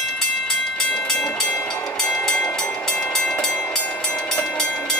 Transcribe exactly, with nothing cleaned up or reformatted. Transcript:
(no speech)